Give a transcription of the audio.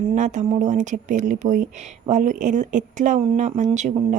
అన్న తమ్ముడు అని చెప్పి వెళ్ళిపోయి వాళ్ళు ఎట్లా ఉన్నా మంచిగా ఉండాలి.